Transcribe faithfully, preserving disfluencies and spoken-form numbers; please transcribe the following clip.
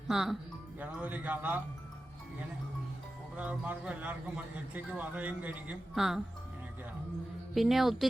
ആ. ഗണപതിക്ക് അട, ഇങ്ങനെ കൂട്ടുകാർക്കും എല്ലാവർക്കും യക്ഷിക്ക് വടയും കരിക്കും. ആ. ഇങ്ങനെയൊക്കെയാണ്. പിന്നെ ഒത്തിരി.